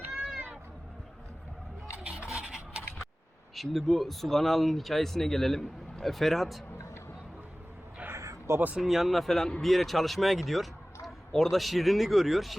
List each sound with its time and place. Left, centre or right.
2.0 s filing: centre
3.5 s speech: centre
8.1 s a sound: right
8.7 s speech: centre